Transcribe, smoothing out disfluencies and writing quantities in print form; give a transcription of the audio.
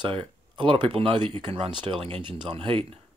So a lot of people know that you can run Stirling engines on heat.